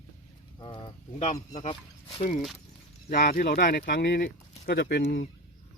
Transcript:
ถุงดำนะครับ ซึ่ง ยาที่เราได้ในครั้งนี้นี่ก็จะเป็น